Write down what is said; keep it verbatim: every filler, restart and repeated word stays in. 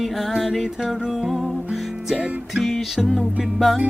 อาจให้เธอรู้ เจ็บที่ฉันต้องปิดบัง